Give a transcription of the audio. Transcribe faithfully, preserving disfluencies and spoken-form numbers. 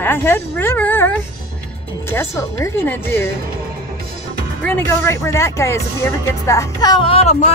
Flathead River. And guess what we're gonna do? We're gonna go right where that guy is if he ever gets the hell out of my